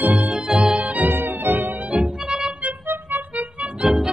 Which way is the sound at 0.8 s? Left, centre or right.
Right.